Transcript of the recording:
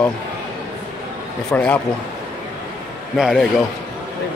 In front of Apple. Nah, there you go.